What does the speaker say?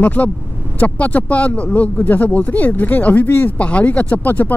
मतलब चप्पा चप्पा लोग जैसे बोलते नहीं, लेकिन अभी भी पहाड़ी का चप्पा चप्पा।